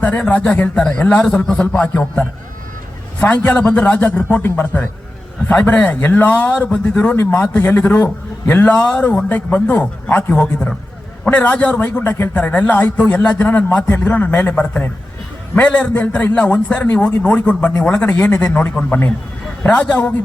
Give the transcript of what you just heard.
ರಾಜ ಹೇಳ್ತಾರೆ, ಎಲ್ಲಾರು ಸ್ವಲ್ಪ ಸ್ವಲ್ಪ ಹಾಕಿ ಹೋಗ್ತಾರೆ. ಸಾಯಂಕಾಲ ಬಂದು ರಾಜ ರಿಪೋರ್ಟಿಂಗ್ ಬರ್ತದೆ, ಸಾಹೇಬ್ರೆ ಎಲ್ಲಾರು ಬಂದಿದ್ರು, ನಿಮ್ಮ ಮಾತು ಹೇಳಿದ್ರು, ಎಲ್ಲಾರು ಹೊಂಡಕ್ಕೆ ಬಂದು ಹಾಕಿ ಹೋಗಿದ್ರು. ಮೊನ್ನೆ ರಾಜ ಅವರು ವೈಕುಂಠ ಕೇಳ್ತಾರೆ, ಎಲ್ಲ ಆಯ್ತು, ಎಲ್ಲಾ ಜನ ನನ್ನ ಮಾತು ಹೇಳಿದ್ರು, ನನ್ನ ಮೇಲೆ ಬರ್ತೇನೆ. ಮೇಲೆ ಇருந்து ಹೇಳ್ತಾರೆ, ಇಲ್ಲ ಒಂದ್ಸಾರಿ ನೀವು ಹೋಗಿ ನೋಡಿಕೊಂಡು ಬನ್ನಿ, ಒಳಗಡೆ ಏನಿದೆ ನೋಡಿಕೊಂಡು ಬನ್ನಿ. ರಾಜ ಹೋಗಿ.